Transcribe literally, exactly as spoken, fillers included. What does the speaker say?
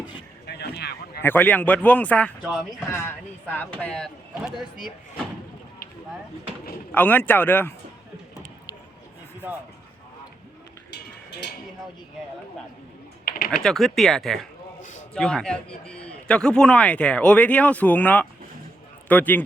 ให้คอยเลี้ยงเบิดวงซะ จอมิหาอันนี้สามแปดเอามาเด้อสิบ เอาเงินเจ้าเด้อ นี่พี่น้องเวทีเฮายิ่งไงอลังการดี เอาเจ้าคือเตี้ยแท้ จอ อยู่หั่น แอล อี ดี เจ้าคือผู้น้อยแท้โอเวทีเฮาสูงเนาะตัวจริง